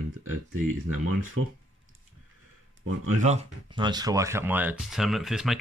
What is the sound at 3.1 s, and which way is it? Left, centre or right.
Speech, centre.